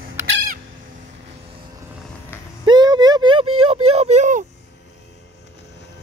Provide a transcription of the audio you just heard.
Pío, pío, pío, pío, pío, pío.